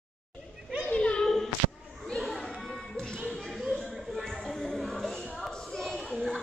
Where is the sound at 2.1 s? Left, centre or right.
Centre.